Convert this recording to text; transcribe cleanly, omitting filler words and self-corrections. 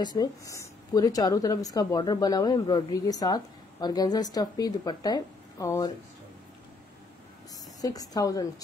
इसमें पूरे चारों तरफ इसका बॉर्डर बना हुआ है एम्ब्रॉयडरी के साथ, ऑर्गेन्जा स्टफ पे दुपट्टा है। और 6000।